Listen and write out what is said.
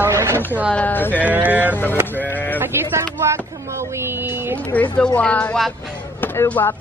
Las enchiladas. Es cierto, es cierto. Aquí está el guacamole. Here's the guac. El guac. El guap.